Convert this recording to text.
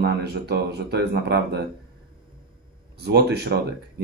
Że to jest naprawdę złoty środek.